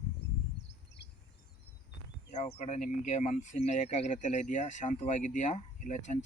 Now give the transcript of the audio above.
ಯಾವ ಕಡೆ ನಿಮಗೆ ಮನಸ್ಸಿನ ಏಕಾಗ್ರತೆ ಎಲ್ಲ ಇದೆಯಾ, ಶಾಂತವಾಗಿದೆಯಾ, ಇಲ್ಲ?